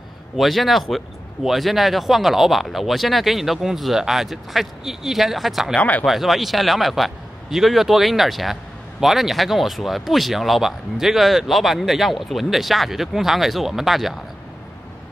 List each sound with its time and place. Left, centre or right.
0.4 s speech: centre
5.8 s speech: left
6.0 s speech: centre